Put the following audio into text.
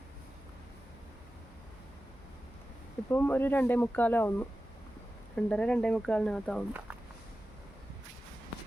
ഇപ്പം ഒരു 2:45 ആവുന്നു, 2:30 2:45-നകത്താവുന്നു.